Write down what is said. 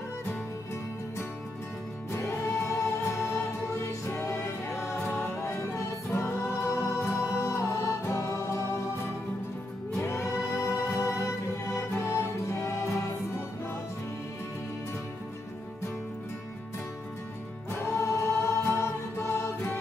Nie bój się, ja będę z tobą. Niech nie będzie smutno ci. Pan